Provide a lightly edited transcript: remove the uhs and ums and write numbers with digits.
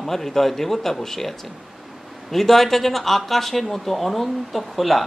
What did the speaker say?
আমার হৃদয় দেবতা বসে আছেন। হৃদয়টা যেন আকাশের মতো অনন্ত খোলা।